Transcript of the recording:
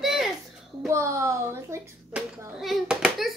This. Whoa, it's like rainbow. And there's